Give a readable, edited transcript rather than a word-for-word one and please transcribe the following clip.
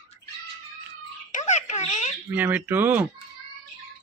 Miyan Bittu.